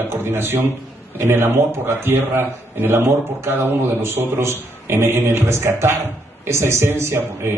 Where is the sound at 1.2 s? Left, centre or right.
Right.